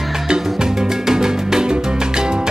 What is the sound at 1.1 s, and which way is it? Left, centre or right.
Music, centre.